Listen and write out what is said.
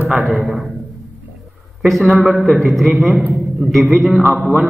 आ जाएगा। Question number 33 है, division of 1।